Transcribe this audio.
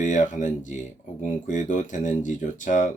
하는지 혹은 구해도 되는지조차.